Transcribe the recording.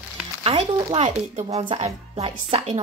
I don't like the ones that are like sat in.